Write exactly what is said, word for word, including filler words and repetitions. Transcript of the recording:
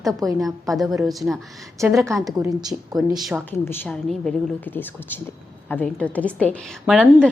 పోయిన పదవ రోజున చంద్రకాంత్ గురించి కొన్ని షాకింగ్ విషయాలని వెలుగులోకి తీసుకొచ్చింది. అవేంటో తెలిస్తే మనందరం.